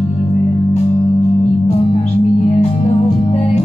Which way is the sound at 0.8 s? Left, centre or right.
Left.